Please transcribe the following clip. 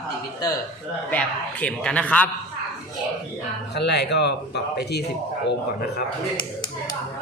มัลติมิเตอร์แบบเข็มกันนะครับ ขั้นแรกก็ปรับไปที่ 10 โอห์มก่อนนะครับ